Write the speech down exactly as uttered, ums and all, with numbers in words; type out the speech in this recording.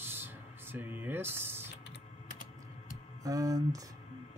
Say yes, and.